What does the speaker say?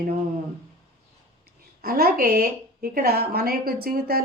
అలాగే ఇక్కడ మన యొక్క జీవితాలు.